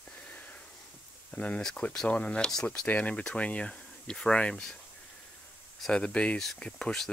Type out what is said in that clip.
And then this clips on and that slips down in between your frames, so the bees can push the